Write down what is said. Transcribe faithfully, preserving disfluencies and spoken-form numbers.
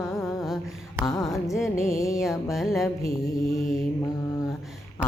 ఆంజనేయ బల భీమా.